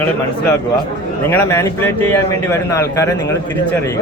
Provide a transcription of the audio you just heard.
നിങ്ങൾ മനസ്സിലാക്കുക, നിങ്ങളെ മാനിപ്പുലേറ്റ് ചെയ്യാൻ വേണ്ടി വരുന്ന ആൾക്കാരെ നിങ്ങൾ തിരിച്ചറിയുക.